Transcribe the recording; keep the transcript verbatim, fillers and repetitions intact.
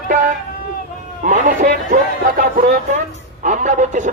মানুষের যোগ থাকা প্রয়োজন। আমরা বলছি।